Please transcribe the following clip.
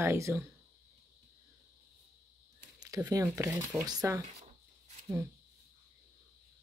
Ó. Tá vendo? Pra reforçar.